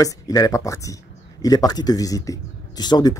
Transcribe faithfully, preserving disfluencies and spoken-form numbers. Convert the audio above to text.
Il n'allait pas partir. Il est parti te visiter. Tu sors de